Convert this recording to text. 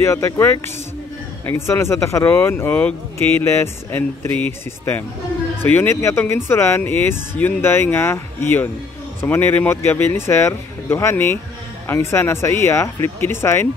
Techworks, nag-install na sa ta karon og keyless entry system. So unit nga atong ginstallan is Hyundai nga Eon. So mo ni remote gabil ni sir, duha ni, ang isa nasa iya, flip key design.